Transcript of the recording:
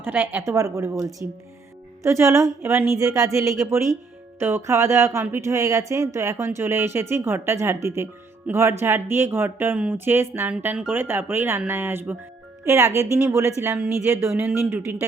কথাটা এতবার করে বলছি। তো চলো এবার নিজের কাজে লেগে পড়ি। তো খাওয়া দাওয়া কমপ্লিট হয়ে গেছে, তো এখন চলে এসেছি ঘরটা ঝাড় দিতে। ঘর ঝাড় দিয়ে ঘরটার মুছে স্নান টান করে তারপরেই রান্নায় আসবো। এর আগের দিনই বলেছিলাম নিজের দৈনন্দিন রুটিনটা।